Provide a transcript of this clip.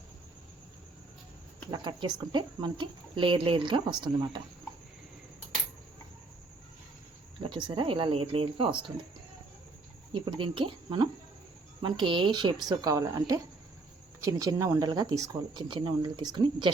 ఇలా కట్ చేసుకుంటే మనకి లేయర్ లేయర్గా వస్తుందన్నమాట. ఇలా చూసారా, ఇలా లేయర్ లేయర్గా వస్తుంది. ఇప్పుడు దీనికి మనకి ఏ షేప్స్ కావాలి అంటే చిన్న చిన్న ఉండలుగా తీసుకోవాలి. చిన్న చిన్న ఉండలు తీసుకుని జస్ట్.